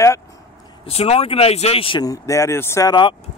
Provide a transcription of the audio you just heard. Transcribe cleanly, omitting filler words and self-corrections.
It's an organization that is set up.